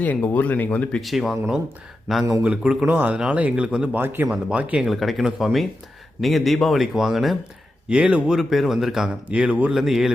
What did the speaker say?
எங்கள் ஊரில் நீங்கள் வந்து பிக்ஷை வாங்கணும், நாங்கள் உங்களுக்கு கொடுக்கணும், அதனால் எங்களுக்கு வந்து பாக்கியம், அந்த பாக்கியம் எங்களுக்கு கிடைக்கணும் சுவாமி, நீங்கள் தீபாவளிக்கு வாங்கன்னு 7 ஊர் பேர் வந்திருக்காங்க. 7 ஊர்லேருந்து 7